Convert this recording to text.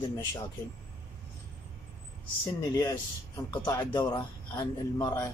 المشاكل. سن اليأس، انقطاع الدورة عن المرأة.